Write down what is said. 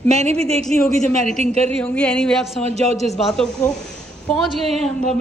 मैंने भी देख ली होगी जब मैं एडिटिंग कर रही होंगी। एनीवे आप समझ जाओ जज्बातों को। पहुंच गए हैं हम।